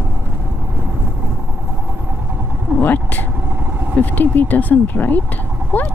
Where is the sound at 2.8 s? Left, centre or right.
Left.